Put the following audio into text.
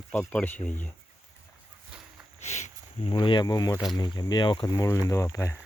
પગ પડશે અહીંયા. મૂળિયા બહુ મોટા મેં ગયા, બે વખત મૂળની દવા પાય.